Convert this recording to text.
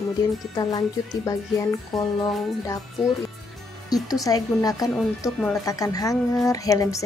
Kemudian kita lanjut di bagian kolong dapur. Itu saya gunakan untuk meletakkan hanger, helm.